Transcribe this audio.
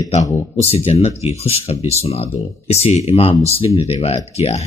हो उसे जन्नत की खुशखबरी सुना दो। इसे इमाम मुस्लिम ने रिवायत किया है।